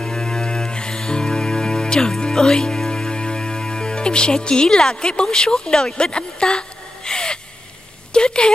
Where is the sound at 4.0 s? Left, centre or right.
Centre.